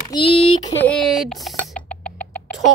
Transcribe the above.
eKids.